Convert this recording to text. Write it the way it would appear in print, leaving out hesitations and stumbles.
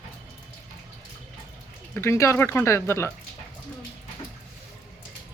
Drink ఎవరు పట్టుకుంటారు ఇద్దరులో?